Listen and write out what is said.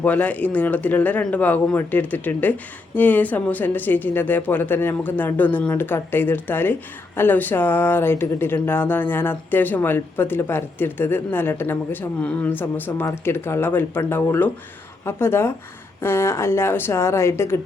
പോലെ ഈ നീളത്തിലുള്ള രണ്ട് ഭാഗവും വെട്ടിയെടുത്തിട്ടുണ്ട്. ഇനി സമൂസേന്റെ ഷീറ്റിന്റെ അതേപോലെ തന്നെ നമുക്ക് നടുവൊന്നും ഇങ്ങോട്ട് കട്ട് ചെയ്തെടുത്താൽ നല്ല ഉഷാറായിട്ട് കിട്ടിയിട്ടുണ്ട്. അതാണ് ഞാൻ അത്യാവശ്യം വലുപ്പത്തിൽ പരത്തിയെടുത്തത്. എന്നാലട്ടെ നമുക്ക് സമൂസ മടക്കിയെടുക്കാനുള്ള വലിപ്പം ഉണ്ടാവുള്ളൂ. അപ്പോൾ അതാ നല്ല ഉഷാറായിട്ട്.